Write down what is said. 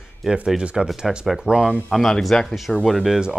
if they just got the tech spec wrong. I'm not exactly sure what it is.